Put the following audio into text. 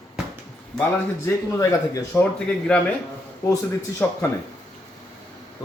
বাংলাদেশের যে কোনো জায়গা থেকে, শহর থেকে গ্রামে পৌঁছে দিচ্ছি সবখানে।